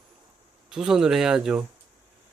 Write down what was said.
두 손으로 해야죠.